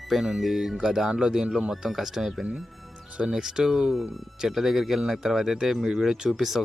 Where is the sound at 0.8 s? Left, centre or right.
Centre.